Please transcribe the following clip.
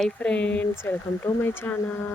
Hi friends, welcome to my channel.